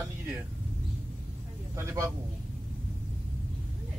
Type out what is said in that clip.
Tali dia. Tali baru.